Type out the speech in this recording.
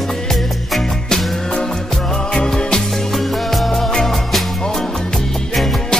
Girl, I promise you love only.